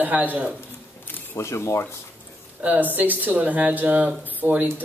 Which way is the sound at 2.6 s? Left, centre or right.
Right.